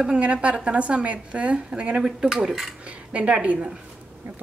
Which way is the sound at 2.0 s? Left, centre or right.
Centre.